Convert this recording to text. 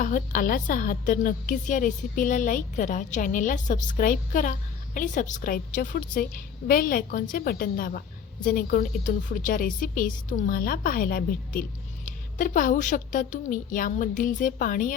पाहत आलाच आहात तर नक्कीच या रेसिपीला लाईक करा, चॅनेलला सबस्क्राईब करा आणि सबस्क्राईबच्या पुढचे बेल आयकॉनचे बटन दाबा, जेणेकरून इथून पुढच्या रेसिपीज तुम्हाला पाहायला भेटतील. तर पाहू शकता तुम्ही, यामधील जे पाणी